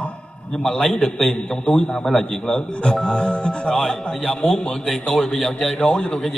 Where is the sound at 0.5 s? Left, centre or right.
Centre.